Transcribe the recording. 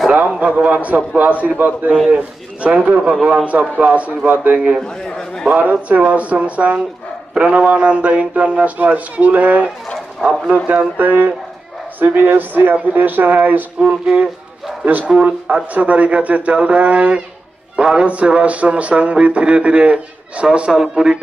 राम भगवान सबको आशीर्वाद देंगे, शंकर भगवान सबको आशीर्वाद देंगे। भारत सेवाश्रम संघ प्रणवानंद इंटरनेशनल स्कूल है, आप लोग जानते हैं CBSE affiliation है स्कूल के। स्कूल अच्छा तरीके से चल रहा है। भारत सेवाश्रम संघ भी धीरे धीरे 100 साल पूरी।